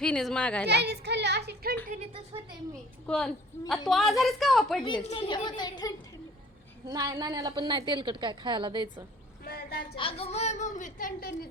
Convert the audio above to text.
Finish मागायला. Chinese खाल्लं अशी ठणठणीतच होते मी. कोण? तू आजारीच का पडलीस? होते ठणठणीत. नाही, नाण्याला पण नाही तेलकट काय खायला द्यायचं. अगं मम्मी, ठणठणीत.